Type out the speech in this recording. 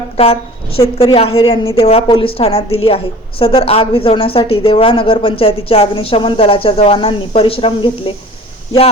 तक्रार शेतकरी आहेर यांनी देवळा पोलीस ठाण्यात दिली आहे. सदर आग विझवण्यासाठी देवळा नगरपंचायतीच्या अग्निशमन दलाच्या जवानांनी परिश्रम घेतले. या.